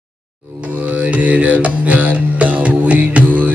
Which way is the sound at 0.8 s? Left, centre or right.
Right.